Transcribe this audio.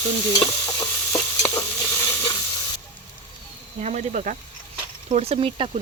घेऊया. ह्यामध्ये बघा थोडंसं मीठ टाकून.